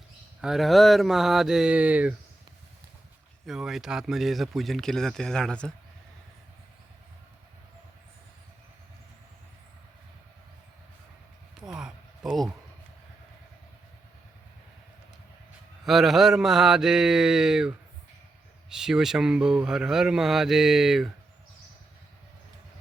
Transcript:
हर हर महादेव. हे बघा, इथं आतमध्ये याचं पूजन केलं जातं या झाडाचं. बापो. हर हर महादेव, शिवशंभो, हर हर महादेव.